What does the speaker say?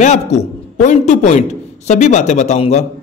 मैं आपको point two point सभी बातें बताऊंगा।